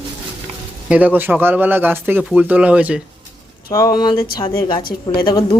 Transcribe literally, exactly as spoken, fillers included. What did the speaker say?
এ দেখো, সকালবেলা গাছ থেকে ফুল তোলা হয়েছে। সব আমাদের ছাদের গাছের ফুল। এই দেখো। দু।